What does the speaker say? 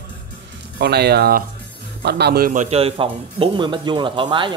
Con này bass 30 mà chơi phòng 40 mét vuông là thoải mái nha.